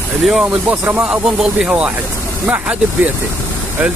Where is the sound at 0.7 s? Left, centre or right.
Right.